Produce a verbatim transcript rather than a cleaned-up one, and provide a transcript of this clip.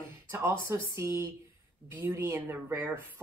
To also see beauty in the rare.